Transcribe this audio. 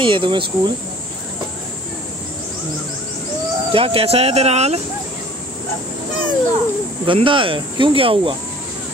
है तुम्हें स्कूल? क्या कैसा है तेरा हाल? गंदा है। क्यों, क्या हुआ?